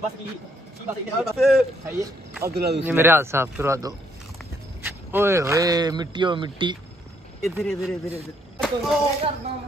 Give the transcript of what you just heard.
ये मेरे हाथ साफ करवा दो। ओए होए, मिट्टी ओ मिट्टी। इधर इधर इधर इधर।